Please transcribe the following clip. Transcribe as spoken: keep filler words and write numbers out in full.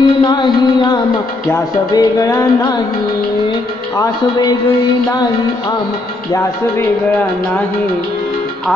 नाही आम्हा ध्यास वेगळा नाही, आस वेगळी नाही आम्हा ध्यास वेगळा नाही.